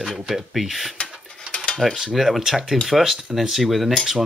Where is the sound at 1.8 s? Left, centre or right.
Centre.